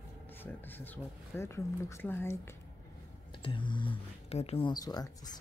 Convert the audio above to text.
So this is what the bedroom looks like. The bedroom also has its